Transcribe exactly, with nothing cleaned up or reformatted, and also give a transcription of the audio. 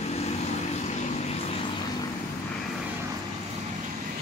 (no speech)